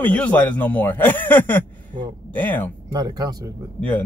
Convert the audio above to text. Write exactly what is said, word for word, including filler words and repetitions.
Even use lighters no more. Well, damn. Not at concerts, but yeah.